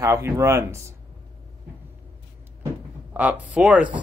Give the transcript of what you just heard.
How he runs. Up fourth